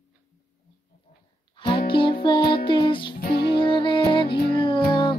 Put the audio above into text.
I can't fight this feeling any longer.